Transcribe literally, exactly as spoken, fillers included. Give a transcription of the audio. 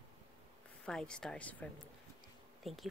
Five stars for me. Thank you.